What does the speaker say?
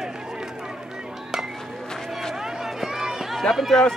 Step and throw.